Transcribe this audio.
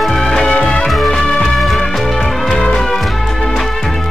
(no speech)